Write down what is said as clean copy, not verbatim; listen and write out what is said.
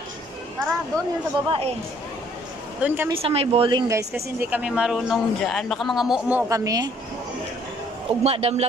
Tara, doon yun sa baba eh. Doon kami sa may bowling, guys, kasi hindi kami marunong dyan. Baka mga mo-mo kami. Ugma damlag.